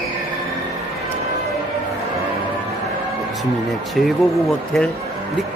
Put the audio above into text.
호치민의 최고급 호텔.